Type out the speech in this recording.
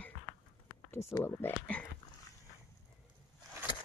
Just a little bit.